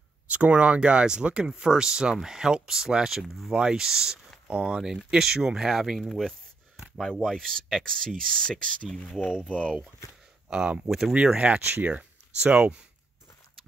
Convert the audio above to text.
What's going on, guys? Looking for some help slash advice on an issue I'm having with my wife's XC60 Volvo with the rear hatch here. So